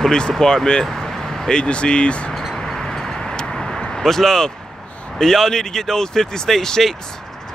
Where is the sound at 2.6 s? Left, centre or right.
Centre.